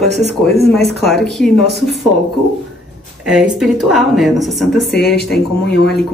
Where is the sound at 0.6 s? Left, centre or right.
Centre.